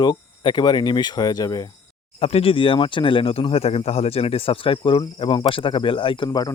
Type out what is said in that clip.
রোগ একেবারে নিমিষ হয়ে যাবে। আপনি যদি আমার চ্যানেলে নতুন হয়ে থাকেন তাহলে চ্যানেলটি সাবস্ক্রাইব করুন এবং পাশে থাকা bell icon button.